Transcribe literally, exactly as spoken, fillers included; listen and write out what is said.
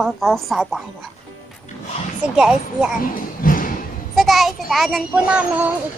Kalsada. Yan. So guys, yan. So guys, daanan po namin.